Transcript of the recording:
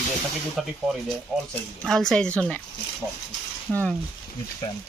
ಇದೆ, 32, 34 ಇದೆ, all size ಇದೆ. ఆల్ సైజెస్ ఉన్నాయి. With pant.